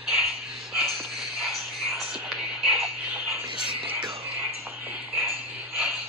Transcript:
Miss Nicole.